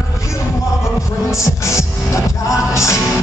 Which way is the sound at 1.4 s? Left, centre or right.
Left.